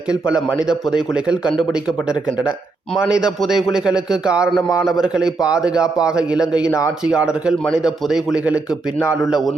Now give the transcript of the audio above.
பல மனித புதைகுழிகள் கண்டுபிடிக்கப்பட்டிருக்கின்றன. மனித புதைகுழிகளுக்கு காரணமானவர்களை பாதுகாப்பாக இலங்கையின் ஆட்சியாளர்கள் மனித புதைகுழிகளுக்கு பின்னால் உள்ள.